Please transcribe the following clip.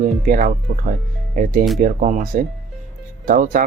Ampere output হয়, এটাতে ampere কম আছে, তাও।